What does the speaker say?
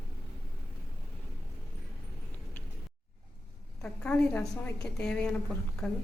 தக்காளி ரசம் வைக்க தேவையான பொருட்கள்.